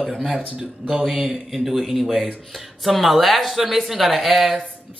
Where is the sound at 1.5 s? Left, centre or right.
Centre.